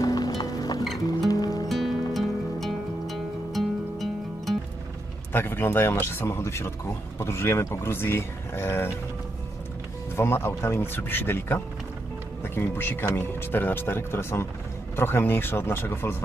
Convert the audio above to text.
Tak wyglądają nasze samochody w środku. Podróżujemy po Gruzji dwoma autami Mitsubishi Delica, takimi busikami 4x4, które są trochę mniejsze od naszego Volkswagena.